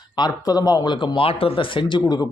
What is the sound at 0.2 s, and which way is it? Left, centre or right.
Speech, left.